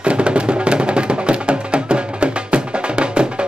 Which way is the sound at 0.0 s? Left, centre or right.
Right.